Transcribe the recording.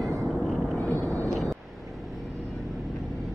(no speech)